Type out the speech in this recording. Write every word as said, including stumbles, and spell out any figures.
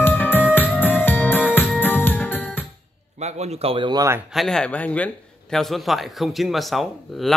Bác có nhu cầu về dòng loa này hãy liên hệ với anh Nguyễn theo số điện thoại không chín ba sáu năm.